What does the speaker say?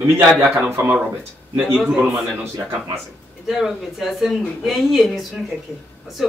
Menya adeɛ aka no mfama Robert na yɛduru hɔ nom a na ɛno nso yɛaka ho asɛm. Agya Robert, asɛm wei, yɛnyi yɛn ani so no kɛkɛ. Ɔsɛ.